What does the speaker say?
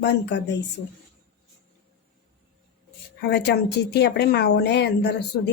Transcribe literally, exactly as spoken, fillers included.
બંધ કરી દઈશું. હવે ચમચીથી આપણે માવોને અંદર સુધી.